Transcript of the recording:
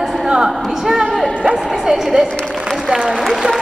ンスのリシャール・ガスケ選手です。Mr. Richard.